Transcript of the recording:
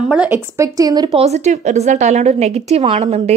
നമ്മൾ എക്സ്പെക്ട് ചെയ്യുന്ന ഒരു പോസിറ്റീവ് റിസൾട്ട് അല്ലാണ്ട് ഒരു നെഗറ്റീവ് ആണെന്നുണ്ടെങ്കിൽ.